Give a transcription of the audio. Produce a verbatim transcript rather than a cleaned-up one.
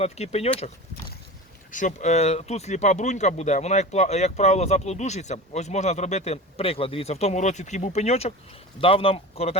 На такий пеньочок, щоб е, тут сліпа брунька буде, вона, як, як правило, заплодушиться. Ось можна зробити приклад. Дивіться, в тому році такий був пеньочок, дав нам коротенький.